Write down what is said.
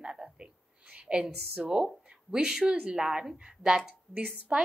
Another thing. And so we should learn that despite